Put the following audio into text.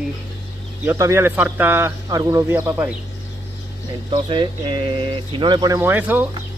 Y todavía le falta algunos días para parir. Entonces, si no le ponemos eso,